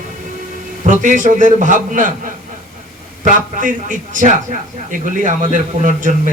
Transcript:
প্রতিশোধের ভাবনা, প্রাপ্তির ইচ্ছা, এগুলি আমাদের পুনর্জন্মে।